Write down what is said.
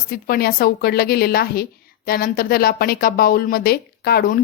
व्यवस्थितपणे असा उकडला गेलेला आहे. त्यानंतर त्याला आपण एका बाउलमध्ये काढून.